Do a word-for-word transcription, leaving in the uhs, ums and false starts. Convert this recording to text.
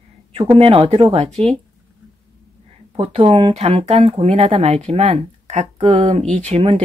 죽으면 어디로 가지? 보통 잠깐 고민하다 말지만 가끔 이 질문들이